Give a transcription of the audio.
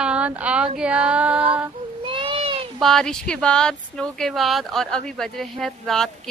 चांद आ गया बारिश के बाद, स्नो के बाद, और अभी बज रहे हैं रात के।